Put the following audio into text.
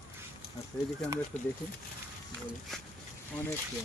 আচ্ছা, এদিকে আমরা একটু দেখি, অনেক।